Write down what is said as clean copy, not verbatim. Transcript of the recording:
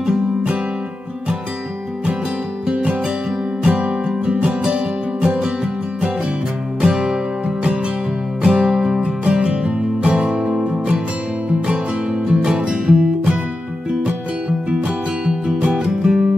(no speech)